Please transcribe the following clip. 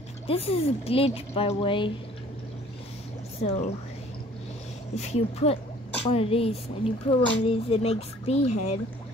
This is a glitch, by the way. So if you put one of these and you put one of these, it makes Beehead.